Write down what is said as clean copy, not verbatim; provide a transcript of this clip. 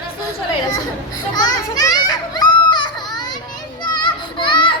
চুল সরাই। চোখ বন্ধ, চোখ বন্ধ।